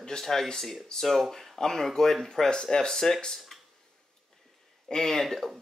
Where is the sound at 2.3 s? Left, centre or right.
Centre.